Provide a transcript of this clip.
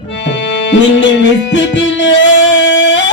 నిన్ను విస్థితిలే.